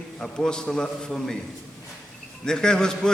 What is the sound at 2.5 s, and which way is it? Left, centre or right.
Speech, centre.